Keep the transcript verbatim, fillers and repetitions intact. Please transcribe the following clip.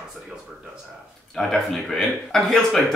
That Healdsburg does have. I definitely agree. And, and Healdsburg